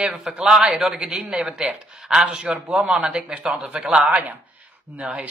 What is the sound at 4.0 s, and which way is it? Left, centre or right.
Speech, right.